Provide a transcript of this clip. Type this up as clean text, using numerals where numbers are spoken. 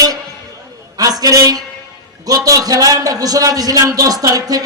আজকের এই গত খেলায় আমরা ঘোষণা দিয়েছিলাম 10 তারিখ থেকে।